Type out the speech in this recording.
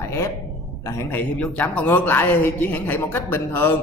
F là hiển thị thêm dấu chấm. Còn ngược lại thì chỉ hiển thị một cách bình thường.